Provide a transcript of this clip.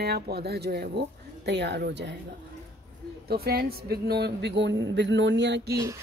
नया पौधा जो है वो तैयार हो जाएगा। तो फ्रेंड्स, बिगनोनिया की